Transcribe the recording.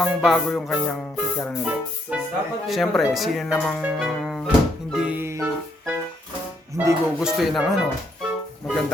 Bago yung kanyang titira nila. Siyempre, sino namang hindi gugustuhin ng ano, maganda.